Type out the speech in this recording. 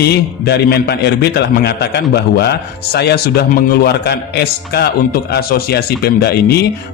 Dari Menpan RB telah mengatakan bahwa saya sudah mengeluarkan SK untuk asosiasi Pemda ini.